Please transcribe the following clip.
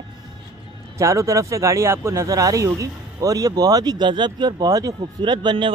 चारों तरफ से गाड़ी आपको नज़र आ रही होगी और ये बहुत ही गजब की और बहुत ही खूबसूरत बनने।